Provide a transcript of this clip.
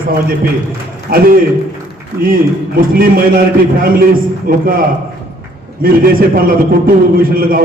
అని చెప్పి అది ఈ ముస్లిం మైనారిటీ ఫ్యామిలీస్ ఒక మీరు చేసే పనులు, అది కొట్టు మిషన్లు కావచ్చు.